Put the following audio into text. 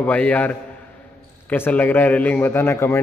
भाई यार कैसा लग रहा है रेलिंग बताना कमेंट।